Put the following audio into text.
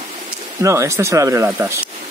No, este es el abrelatas.